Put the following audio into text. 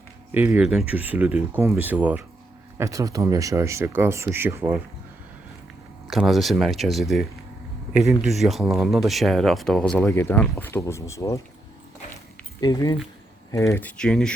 Ev yerdən kürsülüdür, kombisi var. Ətraf tam yaşayışlı, qaz, su, işıq var. Kanalizasiya mərkəzidir. Evin düz yaxınlığında da şəhərə avtovağzala gedən avtobusumuz var. Evin həyəti geniş.